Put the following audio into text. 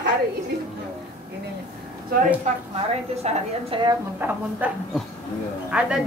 Hari ini. Ini. Sorry Pak, kemarin itu seharian saya muntah-muntah. Ada.